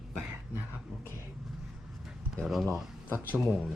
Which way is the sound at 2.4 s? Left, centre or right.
Centre.